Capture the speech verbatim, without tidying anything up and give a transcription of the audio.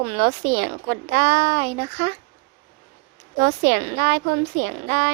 ปุ่มลดเสียงกดได้นะคะ ลดเสียงได้เพิ่มเสียงได้